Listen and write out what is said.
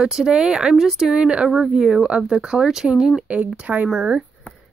So today I'm just doing a review of the color changing egg timer.